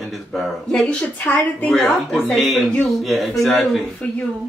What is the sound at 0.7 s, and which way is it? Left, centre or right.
Speech, centre.